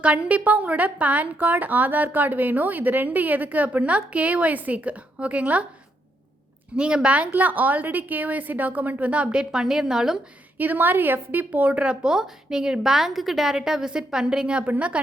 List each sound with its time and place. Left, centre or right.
0.0 s a woman's voice: right
6.7 s a woman's voice: centre
10.6 s a woman's voice: right